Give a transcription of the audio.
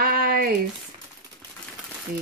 Guys.